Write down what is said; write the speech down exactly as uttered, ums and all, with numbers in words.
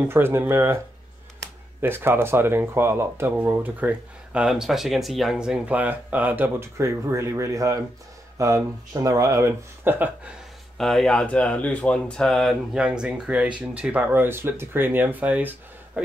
Imprisoning Mirror. This card I sided in quite a lot, double Royal Decree, um, especially against a Yang Zing player. Uh, double Decree really, really hurt him. Um, isn't that right, Owen? uh, he had uh, lose one turn, Yang Zing creation, two back rows, flip Decree in the end phase.